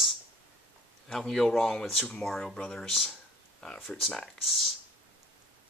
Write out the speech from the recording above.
How can you go wrong with Super Mario Brothers fruit snacks?